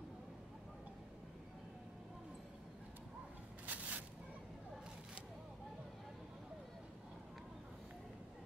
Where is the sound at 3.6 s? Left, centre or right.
Right.